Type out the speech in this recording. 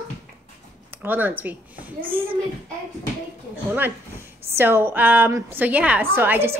Hold on, sweetie. You need to make eggs and bacon. Hold on. So yeah, so I just